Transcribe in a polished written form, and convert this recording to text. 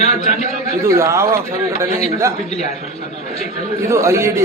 ಇದು ಯಾವ ಸಂಘಟನೆಯಿಂದ ಇದು IED.